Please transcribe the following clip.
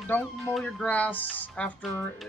Don't mow your grass after.